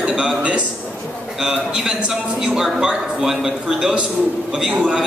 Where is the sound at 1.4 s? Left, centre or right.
Centre.